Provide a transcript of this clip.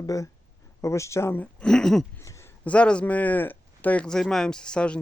Овощами. Зараз ми, так як займаємося саджанцями,